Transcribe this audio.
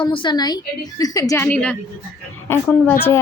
সমস্যা নাই, জানি না। এখন বাজে।